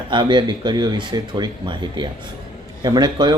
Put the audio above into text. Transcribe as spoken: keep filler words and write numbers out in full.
આ બે દીકરીઓ વિશે થોડીક માહિતી આપશો. એમણે કયો